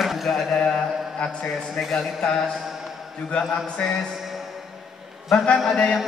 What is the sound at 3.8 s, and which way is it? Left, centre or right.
Speech, centre.